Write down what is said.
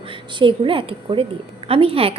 সেগুলো এক এক করে দিয়ে দিই আমি। হ্যাঁ।